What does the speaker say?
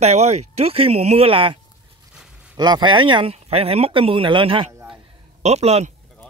Tèo ơi, trước khi mùa mưa là phải ấy nha anh, phải móc cái mương này lên ha, ốp lên.